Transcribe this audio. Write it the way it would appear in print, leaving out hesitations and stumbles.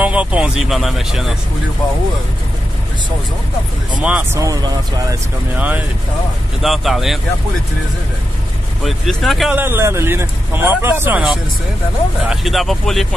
Um galpãozinho pra nós mexer, não. Polir o baú, eu tô com o solzão, não dá pra fazer isso. Uma sombra pra nós parar esse caminhão e dar o talento. E a politriz, hein, velho? Politriz tem aquela lela ali, né? É uma profissional. Isso aí, não, velho? Acho que dá pra polir com